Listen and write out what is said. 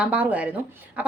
സാമ്പാറുമായിരുന്നു. അപ്പോൾ.